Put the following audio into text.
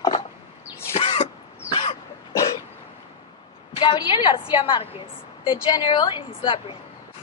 Gabriel García Márquez, The General in His Labyrinth.